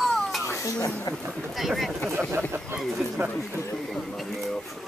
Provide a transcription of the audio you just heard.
Direct.